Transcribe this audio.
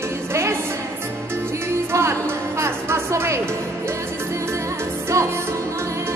3, 4, más, más sobre. 2.